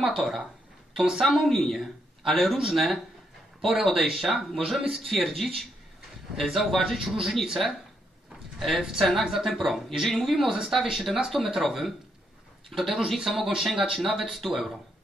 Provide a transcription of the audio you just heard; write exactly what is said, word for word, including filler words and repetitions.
Armatora tą samą linię, ale różne pory odejścia, możemy stwierdzić, zauważyć różnicę w cenach za ten prom. Jeżeli mówimy o zestawie siedemnastometrowym, to te różnice mogą sięgać nawet stu euro.